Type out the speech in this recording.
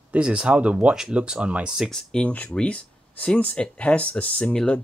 This is how the watch looks on my 6-inch wrist. Since it has a similar